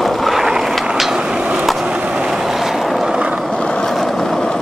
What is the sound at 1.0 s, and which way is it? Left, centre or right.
Vehicle, centre.